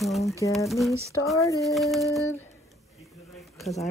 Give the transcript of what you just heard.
Don't get me started, because I